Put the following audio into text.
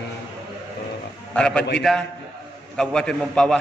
Harapan kita Kabupaten Mempawah